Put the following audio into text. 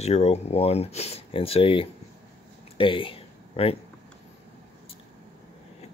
0, 1, and say A, right?